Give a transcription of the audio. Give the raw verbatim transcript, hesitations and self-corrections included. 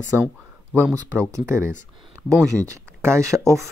Vamos para o que interessa. Bom, gente, caixa oferta.